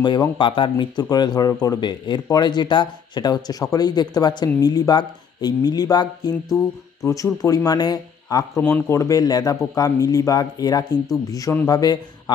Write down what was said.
এবং পাতার মৃত্যুর করে ধরে পড়বে। এরপরে যেটা, সেটা হচ্ছে সকলেই দেখতে পাচ্ছেন মিলিবাগ। এই মিলিবাগ কিন্তু প্রচুর পরিমাণে আক্রমণ করবে। লেদা পোকা, মিলিবাগ এরা কিন্তু ভীষণভাবে